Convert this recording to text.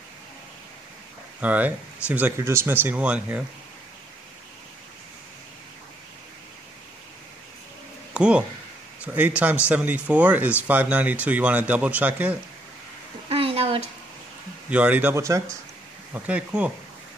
All right, seems like you're just missing one here. Cool. So 8 times 74 is 592. You want to double check it? I know it. You already double checked? Okay, cool.